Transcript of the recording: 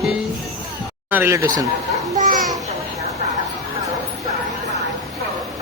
Railway station.